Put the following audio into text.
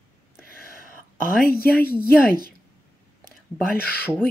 Ай-яй-яй! Большой.